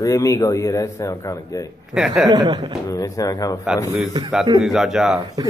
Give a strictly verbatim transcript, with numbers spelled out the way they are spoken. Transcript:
Three Amigo, yeah, that sound kind of gay. I mean, that sound kind of funny. About to lose, about to lose our job.